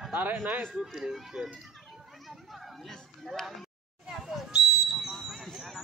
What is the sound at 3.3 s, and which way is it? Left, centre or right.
Speech, centre.